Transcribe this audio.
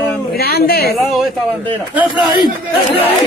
Grande. Al lado de esta bandera. Efraín, Efraín.